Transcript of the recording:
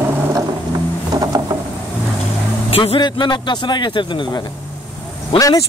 Küfür etme noktasına getirdiniz beni. Ulan hiç.